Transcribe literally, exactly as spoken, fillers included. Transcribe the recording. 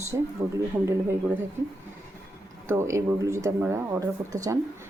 বইগুলি home delivery করে থাকি। তো এই বইগুলি যদি আপনারা অর্ডার করতে চান।